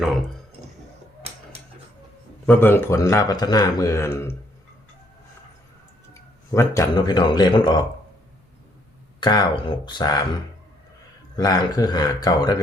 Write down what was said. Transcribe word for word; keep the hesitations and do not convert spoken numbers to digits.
น้อง มาเบิ่งผลลาวพัฒนาเมื่อน วันจันทร์เนาะพี่น้องเลขมันออก เก้าหกสาม ล่างคือหาเก่าได้อ